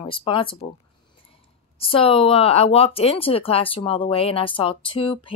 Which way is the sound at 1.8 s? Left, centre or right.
Centre.